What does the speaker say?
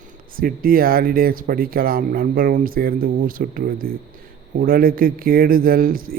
City holidays படிக்கலாம். நண்பர்களுடன் சேர்ந்து ஊர் சுற்றுவது. உடலுக்கு கெடுதல்.